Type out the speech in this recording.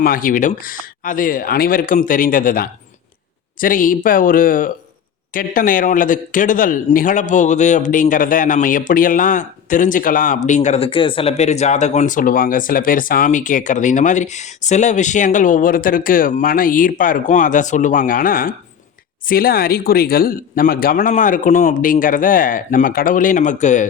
ஆகிவிடும். அது அனைவருக்கும் தெரிந்தது தான். சரி, இப்போ ஒரு கெட்ட நேரம் அல்லது கெடுதல் நிகழப்போகுது அப்படிங்கிறத நம்ம எப்படியெல்லாம் தெரிஞ்சுக்கலாம் அப்படிங்கிறதுக்கு சில பேர் ஜாதகம்னு சொல்லுவாங்க, சில பேர் சாமி கேட்கறது, இந்த மாதிரி சில விஷயங்கள் ஒவ்வொருத்தருக்கு மன ஈர்ப்பாக இருக்கும், அதை சொல்லுவாங்க. ஆனால் சில அறிகுறிகள் நம்ம கவனமாக இருக்கணும் அப்படிங்கிறத நம்ம கடவுளே நமக்கு.